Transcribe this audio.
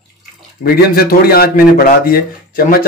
Medium से थोड़ी आंच मैंने बढ़ा दी है। चम्मच।